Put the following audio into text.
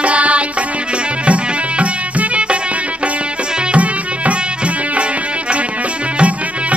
(no speech)